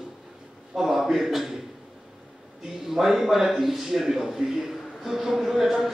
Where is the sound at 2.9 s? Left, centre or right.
Centre.